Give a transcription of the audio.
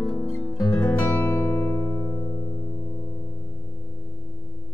(no speech)